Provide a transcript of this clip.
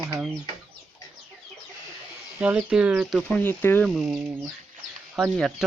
Heev. Yog leej twg tus phooj ywg twg mus ho nyiam.